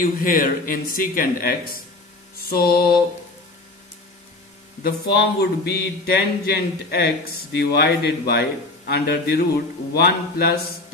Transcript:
Here in secant x, so the form would be tangent x divided by under the root 1 plus.